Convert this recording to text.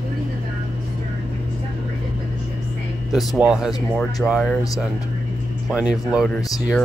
This wall has more dryers and plenty of loaders here.